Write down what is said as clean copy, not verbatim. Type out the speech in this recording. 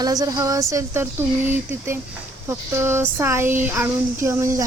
मला जर हवं असेल तर तुम्ही तिथे फक्त साई आणून किंवा म्हणजे.